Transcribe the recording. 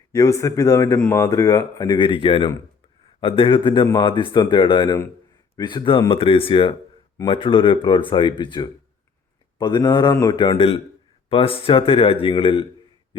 യൗസേപ്പിതാവിന്റെ മാതൃക അനുകരിക്കാനും അദ്ദേഹത്തിന്റെ മാധ്യസ്ഥം തേടാനും വിശുദ്ധ അമ്മ ത്രേസ്യ മറ്റുള്ളവരെ പ്രോത്സാഹിപ്പിച്ചു. 16-ാം നൂറ്റാണ്ടിൽ പാശ്ചാത്യ രാജ്യങ്ങളിൽ